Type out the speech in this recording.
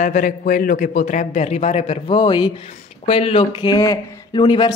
Quello che potrebbe arrivare per voi, quello che l'universo